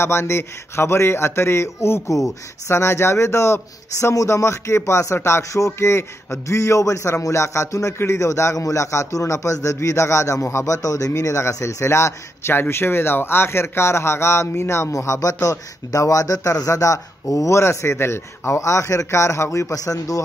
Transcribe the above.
باندې خبرې اترې وکړو. ثنا جاوید څه موده مخکې په څه ټاک شو کې دوی یو بل سره ملاقاتونه کړي دي او دغه ملاقاتونو نه پس د دوی دغه د محبت او د مینې دغه سلسله چالو شوې ده او آخر کار هغه مینه محبت د واده تر زده ورسېدل او آخر کار هغوی په سن.